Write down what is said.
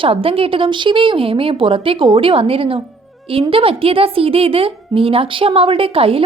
ശബ്ദം കേട്ടതും ശിവയും ഹേമയും പുറത്തേക്ക് ഓടി വന്നിരുന്നു. എന്ത് പറ്റിയതാ സീത ഇത്? മീനാക്ഷി അമ്മ അവളുടെ കയ്യിൽ